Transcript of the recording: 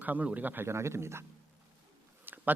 우리가 발견하게 됩니다.